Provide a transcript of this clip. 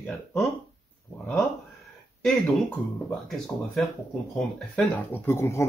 Égale 1, voilà. Et donc, qu'est-ce qu'on va faire pour comprendre Fn? Alors, on peut comprendre